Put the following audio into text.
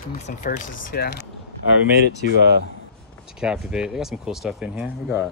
Some firsts, yeah. All right, we made it to Captivate. They got some cool stuff in here. We got